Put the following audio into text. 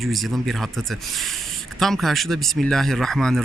Yüzyılın bir hattatı. Tam karşıda Bismillahirrahmanirrahim.